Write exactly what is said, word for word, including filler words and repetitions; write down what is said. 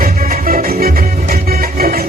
(no speech)